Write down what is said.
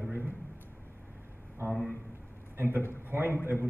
Algorithm. And the point I would